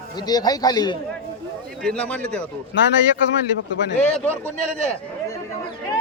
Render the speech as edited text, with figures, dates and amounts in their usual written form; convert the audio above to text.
इथे एक आहे खाली. तीनला मांडले ते का तू? नाही नाही, एकच मानली फक्त बने. ए, दोन कोण नेले ते?